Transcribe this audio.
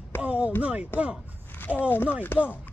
All night long. All night long.